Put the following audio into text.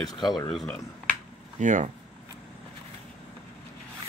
Nice color, isn't it? Yeah.